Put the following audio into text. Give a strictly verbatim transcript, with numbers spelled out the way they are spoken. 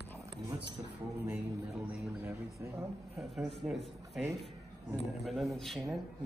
And what's the full name, middle name, and everything? Um, her first name is Faith, and her middle name is Shannon.